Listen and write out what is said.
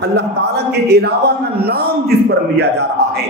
अल्लाह ताला के अलावा का नाम जिस पर लिया जा रहा है।